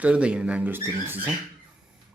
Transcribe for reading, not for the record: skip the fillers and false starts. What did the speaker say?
Kuşları da yeniden göstereyim size.